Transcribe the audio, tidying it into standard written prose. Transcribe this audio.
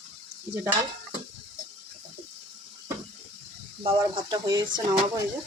এই যে ডাল, বাবার ভাতটা হয়ে এসেছে, নামাবো। এই যে।